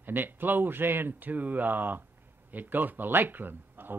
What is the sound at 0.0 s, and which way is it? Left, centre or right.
Speech, right.